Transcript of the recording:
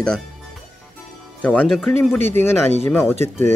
자, 완전 클린 브리딩은 아니지만 어쨌든.